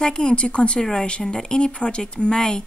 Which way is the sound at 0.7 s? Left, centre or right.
Centre.